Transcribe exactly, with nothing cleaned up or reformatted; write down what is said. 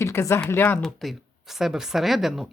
Тільки заглянути в себе всередину.